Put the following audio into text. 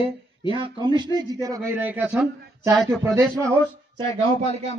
यहाँ कम्युनिस्ट नै जितेर गइरहेका छन्, चाहे त्यो प्रदेशमा होस् चाहे गाउँपालिकामा।